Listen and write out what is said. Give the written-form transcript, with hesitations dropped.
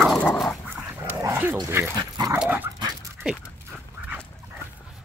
Get over here. Hey.